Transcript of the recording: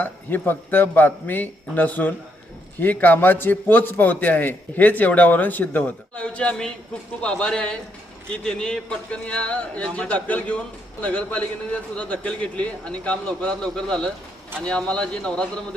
ही फक्त बातमी नसून ही कामाची पोच पावती आहे, हेच एवढ्यावरून सिद्ध होतं. लाईव्हचे आम्ही खूप खूप आभारी आहे की त्यांनी पटकन याची दखल घेऊन नगरपालिकेने सुद्धा दखल घेतली आणि काम लवकरात लवकर झालं आणि आम्हाला जे नवरात्रामध्ये.